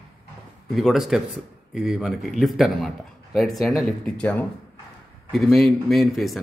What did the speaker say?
ఇది కూడా స్టెప్స్. ఇది మనకి లిఫ్ట్ అనమాట. Right side lift ఇచ్చాము. ఇది మెయిన్ ఫేస్.